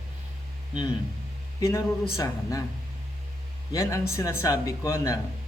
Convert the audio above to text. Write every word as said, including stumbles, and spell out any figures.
Hmm, pinarurusahan na. Yan ang sinasabi ko na.